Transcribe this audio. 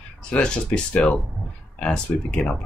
So let's just be still as we begin our